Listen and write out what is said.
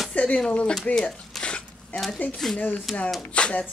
Set in a little bit, and I think he knows now that's